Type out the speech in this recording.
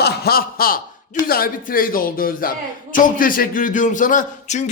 Ha ha ha. Güzel bir trade oldu Özlem. Evet, bu Çok teşekkür ediyorum sana. Çünkü